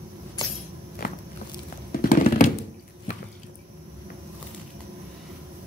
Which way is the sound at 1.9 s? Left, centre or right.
Left.